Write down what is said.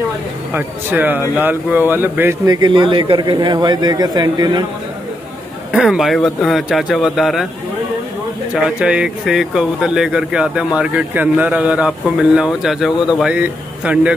अच्छा, लाल कुएं वाले बेचने के लिए लेकर के गए भाई। देखे सेंटिनल भाई चाचा बता रहे हैं, चाचा एक से एक कबूतर लेकर के आते हैं मार्केट के अंदर। अगर आपको मिलना हो चाचा को तो भाई संडे।